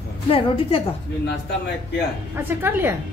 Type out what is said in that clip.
ले, रोटी दे दो। ये नाश्ता मैं किया है। अच्छा, कर लिया।